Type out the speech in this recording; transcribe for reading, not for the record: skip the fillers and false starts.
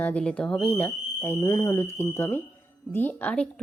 না দিলে তো হবেই না, তাই নুন হলুদ কিন্তু আমি দিয়ে আর একটু।